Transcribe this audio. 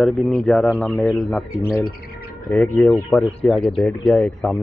भी नहीं जा रहा, ना मेल ना फीमेल। एक ये ऊपर इसके आगे बैठ गया, एक सामने।